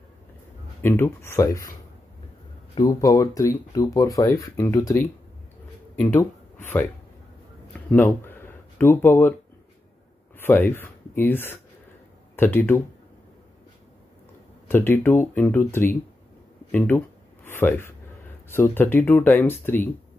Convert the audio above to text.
into 5. 2 power 3, 2 power 5 into 3 into 5. Now 2 power 5 is 32. 32 into 3 into 5. So 32 times 3